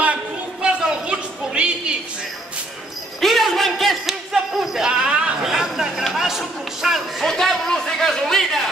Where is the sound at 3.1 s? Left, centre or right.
Centre.